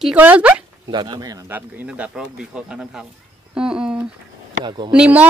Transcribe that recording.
কি কৰে বা? দাঁত, এনে দাঁতৰ বিষৰ কাৰণে ভাল। নিমখ।